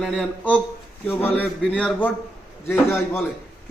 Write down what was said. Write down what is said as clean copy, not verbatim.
Canadian oak, কেউ বলে veneer board, যে যাই বলে।